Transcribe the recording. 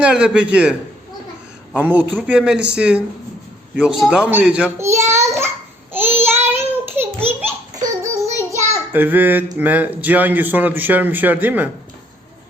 Nerede peki? Ama oturup yemelisin. Yoksa damlayacak. Yarınki gibi kırılacak. Evet, Cihangir sonra düşer müşer değil mi?